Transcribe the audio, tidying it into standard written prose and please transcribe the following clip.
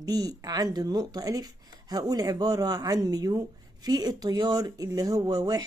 B عند النقطة ألف، هقول عبارة عن mu في التيار اللي هو.